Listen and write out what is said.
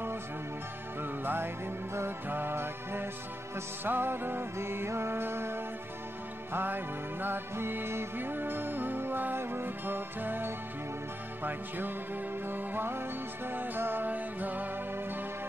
The light in the darkness, the salt of the earth. I will not leave you, I will protect you, my children, the ones that I love.